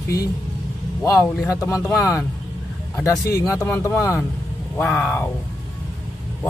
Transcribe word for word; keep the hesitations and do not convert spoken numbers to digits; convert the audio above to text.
Wow, lihat teman-teman. Ada singa teman-teman. Wow.